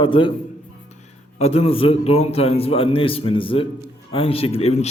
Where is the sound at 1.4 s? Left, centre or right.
Left.